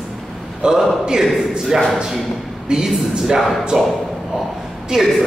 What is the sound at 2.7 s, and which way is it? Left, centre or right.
Speech, centre.